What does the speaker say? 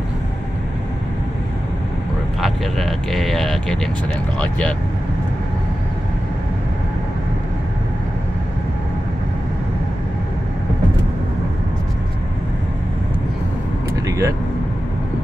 Rồi pass cái đèn xanh đèn đỏ ở trên. Pretty good.